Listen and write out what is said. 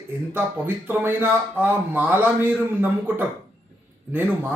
ఎంత పవిత్రమైన ఆ మాల మీరు నమ్ముకుంటారు. నేను.